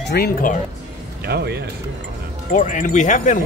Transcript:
Dream car. Oh yeah, sure. Why not? And we have been.